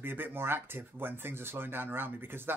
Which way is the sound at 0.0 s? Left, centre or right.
Right.